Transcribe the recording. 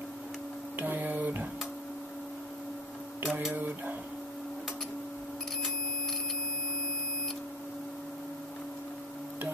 Diode, diode,